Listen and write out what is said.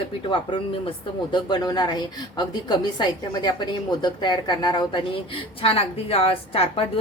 पीठ वापरून मी मस्त मोदक बनवणार आहे. अगदी कमी साहित्यामध्ये आपण हे मोदक तयार करणार आहोत आणि छान अगदी 4-5 दिवस.